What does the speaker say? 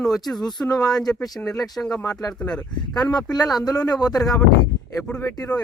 నువ్వు వచ్చి చూస్తున్నావా అని చెప్పేసి నిర్లక్ష్యంగా మాట్లాడుతున్నారు. కానీ మా పిల్లలు అందులోనే పోతారు కాబట్టి ఎప్పుడు పెట్టిరో.